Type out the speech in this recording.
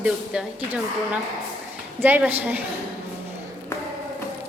উঠতে হয়, কি যন্ত্রণা। যাই বাসায়।